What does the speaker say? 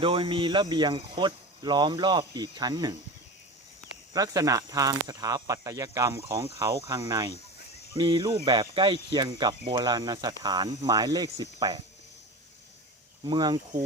โดยมีระเบียงคดล้อมรอบอีกชั้นหนึ่ง ลักษณะทางสถาปัตยกรรมของเขาคังใน มีรูปแบบใกล้เคียงกับโบราณสถานหมายเลข 18 เมืองคู